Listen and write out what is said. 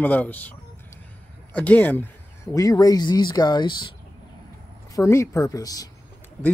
Of those. Again, we raise these guys for meat purpose.